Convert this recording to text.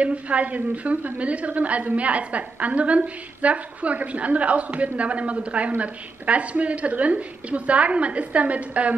Jeden Fall, hier sind 500 Milliliter drin, also mehr als bei anderen Saftkuren. Ich habe schon andere ausprobiert und da waren immer so 330 Milliliter drin. Ich muss sagen, man ist damit